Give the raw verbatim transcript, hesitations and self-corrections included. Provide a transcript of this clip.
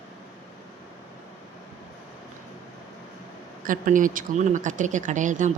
Cut பண்ணி வச்சுக்கோங்க. நம்ம கத்திரிக்காய் கடையில் தான்.